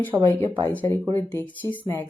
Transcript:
সবাইকে পাইচারি করে দেখছি স্ন্যাক্স।